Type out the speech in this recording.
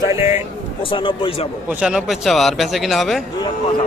তাহলে 95 যাবো। 95 চাওয়া, আর বেচা কিনা হবে?